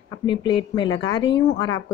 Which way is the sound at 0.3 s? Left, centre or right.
Centre.